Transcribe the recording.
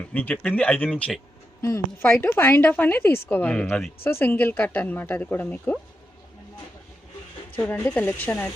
నీకు చెప్పింది 5 నుంచే. 5 to 5.5 అనే తీసుకోవాలి. అది. So single cut అన్నమాట అది కూడా మీకు. చూడండి కలెక్షన్ అయితే.